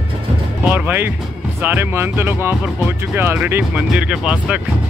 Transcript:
और भाई सारे महंत लोग वहाँ पर पहुँच चुके हैं ऑलरेडी मंदिर के पास तक।